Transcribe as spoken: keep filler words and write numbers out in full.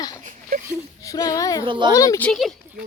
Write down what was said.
Şuraya var ya. Oğlum bir çekil.